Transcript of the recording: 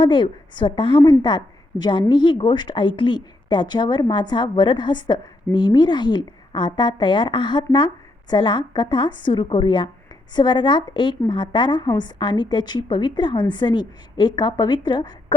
ब्रह्मदेव स्वतः म्हणतात, ज्यांनी ही गोष्ट ऐकली त्याच्यावर माझा वरदहस्त नेहमी राहील. आता तयार आहात ना? चला कथा सुरू करूया. स्वर्गात एक म्हातारा हंस आणि त्याची पवित्र हंसनी एका पवित्र.